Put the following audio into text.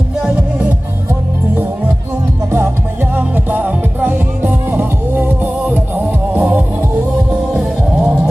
ใหญ่ คนที่อยู่เมืองกรุงก็กลับมายามกันบ้างเป็นไรน้อโอ้ละน้อ